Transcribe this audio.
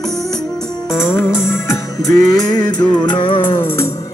বেদনা।